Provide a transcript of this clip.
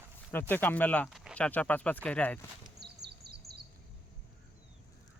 प्रत्येक आंब्याला चार चार पाच पाच कैऱ्या आहेत.